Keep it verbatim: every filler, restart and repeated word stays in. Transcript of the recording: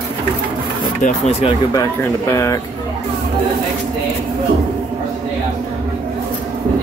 That definitely's gotta go back here in the back. The next day, or the day after.